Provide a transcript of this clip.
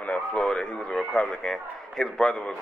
Of Florida. He was a Republican. His brother was.